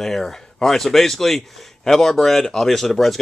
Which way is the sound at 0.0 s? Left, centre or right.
Centre.